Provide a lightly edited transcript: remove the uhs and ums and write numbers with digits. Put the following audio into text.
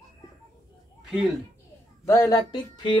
Field, the electric field.